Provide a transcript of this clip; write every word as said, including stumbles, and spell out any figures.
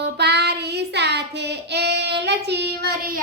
સોપારી સાથે એલચી.